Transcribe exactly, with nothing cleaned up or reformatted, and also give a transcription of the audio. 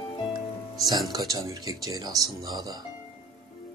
Sen kaçan ürkek ceylansın daha da.